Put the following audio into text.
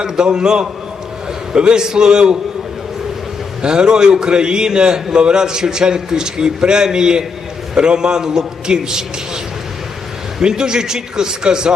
Давно висловив Герой України, лауреат Шевченківської премії Роман Лубківський. Він дуже чітко сказав.